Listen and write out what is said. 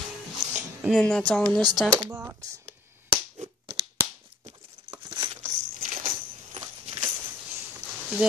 And then that's all in this tackle box.